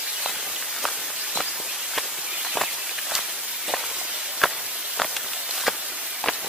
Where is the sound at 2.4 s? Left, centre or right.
Centre.